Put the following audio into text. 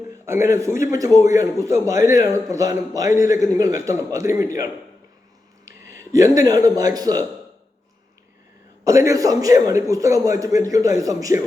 അങ്ങനെ സൂചിപ്പിച്ചു പോവുകയാണ്. പുസ്തകം വായനയിലാണ് പ്രധാനം. വായനയിലേക്ക് നിങ്ങൾ വരുത്തണം, അതിനു വേണ്ടിയാണ്. എന്തിനാണ് മാർക്സ്? അതെന്റെ ഒരു സംശയമാണ്. ഈ പുസ്തകം വായിച്ചപ്പോൾ എനിക്കുണ്ടായ സംശയം.